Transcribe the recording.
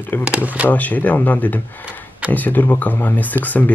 Öbür tarafı daha şeyde, ondan dedim. Neyse dur bakalım anne sıksın bir.